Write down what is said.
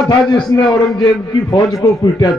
था जिसने औरंगजेब की फौज को पीटा।